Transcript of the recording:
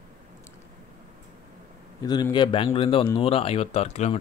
ಇದು ನಿಮಗೆ ಬ್ಯಾಂಗ್ಳೂರಿಂದ ಒಂದು 156 ಕಿಲೋಮೀಟರ್.